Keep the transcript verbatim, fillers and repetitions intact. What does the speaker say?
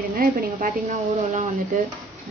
இப்போ நீங்கள் பார்த்தீங்கன்னா ஓரம்லாம் வந்துட்டு.